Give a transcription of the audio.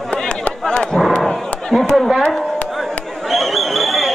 Eastern.